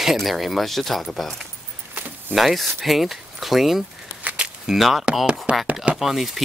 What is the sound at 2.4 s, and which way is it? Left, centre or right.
Speech, centre.